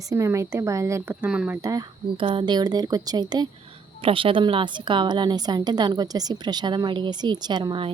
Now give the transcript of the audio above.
మేమైతే బయలుదేరిపోతున్నాం అనమాట. ఇంకా దేవుడి దగ్గరికి వచ్చి అయితే ప్రసాదం లాస్ట్ కావాలనేసి అంటే దానికి వచ్చేసి ప్రసాదం అడిగేసి ఇచ్చారు మా ఆయన.